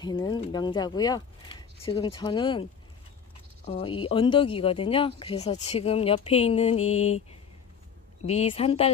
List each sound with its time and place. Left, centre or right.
0.0 s speech: centre
3.6 s speech: centre
8.3 s speech: centre